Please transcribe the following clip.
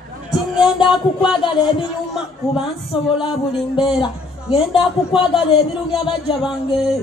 Tingenda kukwagala ebinyuma kuba nsobola buli mbeera, ngenda kukwagala ebirumya bajja bange.